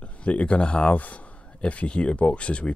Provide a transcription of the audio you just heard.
that you're going to have if your heater box is wee